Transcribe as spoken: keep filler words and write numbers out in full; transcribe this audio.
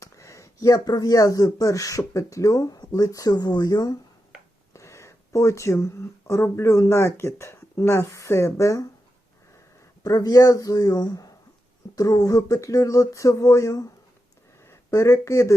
Я пров'язую першу петлю лицьовою, потім роблю накид на себе, пров'язую другу петлю лицьовою, перекидую.